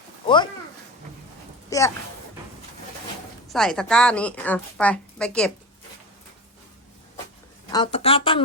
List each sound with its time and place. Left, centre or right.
1.7 s a sound: centre
3.5 s a woman's voice: centre
7.7 s speech: centre